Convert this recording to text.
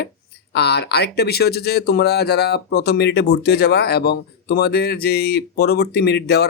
আর আরেকটা বিষয় হচ্ছে যে তোমরা যারা প্রথম মেরিটে ভর্তি হয়ে যাবা এবং তোমাদের যেই পরবর্তী মেরিট দেওয়ার।